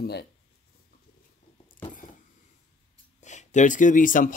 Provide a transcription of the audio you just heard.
There's going to be some